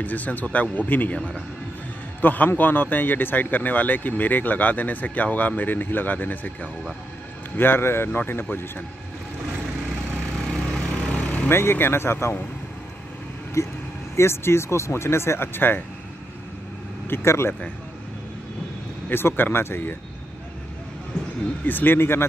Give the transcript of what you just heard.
Existence होता है वो भी नहीं है हमारा। तो हम कौन होते हैं ये डिसाइड करने वाले कि मेरे एक लगा देने से क्या होगा, मेरे नहीं लगा देने से क्या होगा। We are not in a position. मैं ये कहना चाहता हूँ कि इस चीज़ को सोचने से अच्छा है कि कर लेते हैं, इसको करना चाहिए। इसलिए नहीं करना।